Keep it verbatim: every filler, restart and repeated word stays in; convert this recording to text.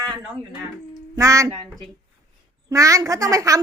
นน้องอยู่นาน นาน นานจริง นานเขาต้องไปทำ